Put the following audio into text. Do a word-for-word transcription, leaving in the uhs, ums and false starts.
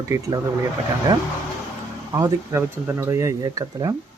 Title வந்து வெளியிட்டிருக்காங்க. ஆதிக் ரவிச்சந்திரனுடைய இயக்கத்தில்.